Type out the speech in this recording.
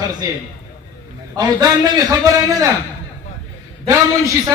خرڅې. او دا نوې خبره نه ده، دا منشي.